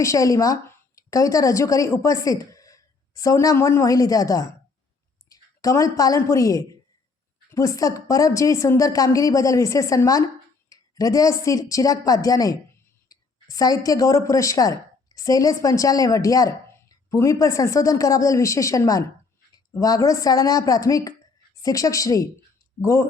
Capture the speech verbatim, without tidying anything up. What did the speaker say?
શૈલીમાં કવિતા રજૂ કરી ઉપસ્થિત સૌના મન મોહી લીધા હતા. કમલ પાલનપુરીએ પુસ્તક પરબ જેવી સુંદર કામગીરી બદલ વિશેષ સન્માન, હૃદય ચિરાગ પાધ્યાને સાહિત્ય ગૌરવ પુરસ્કાર, શૈલેષ પંચાલને વઢિયાર ભૂમિ પર સંશોધન કરવા બદલ વિશેષ સન્માન, વાગડોદ શાળાના પ્રાથમિક શિક્ષક શ્રી ગો.